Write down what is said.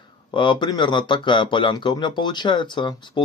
Примерно такая полянка у меня получается. С